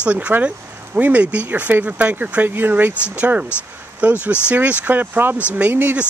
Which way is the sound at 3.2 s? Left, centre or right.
Right.